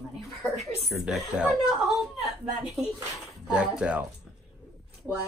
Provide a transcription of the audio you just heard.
Money purse. You're decked out. I'm not holding up money. Decked out. What?